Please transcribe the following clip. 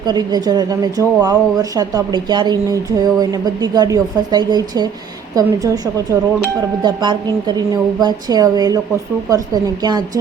કરી દેજો. ને તમે જુઓ, આવો વરસાદ તો આપણે ક્યારેય નહીં જોયો હોય ને બધી ગાડીઓ ફસાઈ ગઈ છે. તમે જોઈ શકો છો, રોડ ઉપર બધા પાર્કિંગ કરીને ઊભા છે. હવે એ લોકો શું કરશે ને ક્યાં?